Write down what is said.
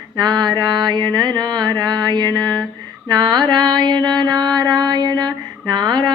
Narayana Narayana Narayana Narayana.